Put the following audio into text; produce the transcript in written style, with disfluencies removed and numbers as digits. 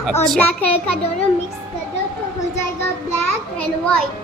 और black colour का दोनों मिक्स कर दो तो हो जाएगा black and white.